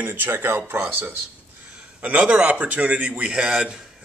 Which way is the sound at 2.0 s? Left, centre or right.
Right.